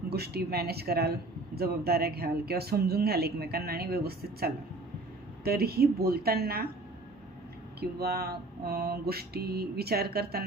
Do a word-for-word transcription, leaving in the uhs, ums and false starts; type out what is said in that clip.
गोष्टी मॅनेज कराल, जबाबदाऱ्या घ्याल किंवा समजून घ्याल एकमेकांना आणि व्यवस्थित चालाल. तरीही बोलताना किंवा गोष्टी विचार करताना.